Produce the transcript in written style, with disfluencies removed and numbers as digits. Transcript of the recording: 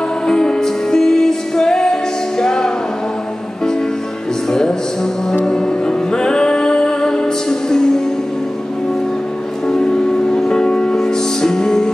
To these grey skies, is there somewhere I'm meant to be? See.